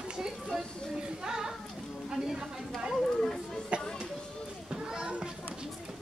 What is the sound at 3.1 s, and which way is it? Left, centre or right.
Speech, centre.